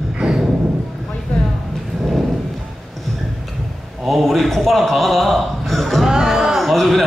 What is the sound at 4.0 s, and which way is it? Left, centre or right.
A man's voice, centre.